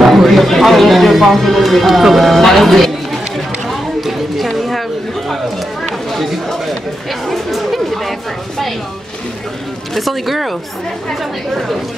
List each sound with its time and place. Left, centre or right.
0.0 s a man's voice: centre
3.3 s a sound: centre
5.9 s chatter: centre
9.9 s speech: centre
11.5 s speech: centre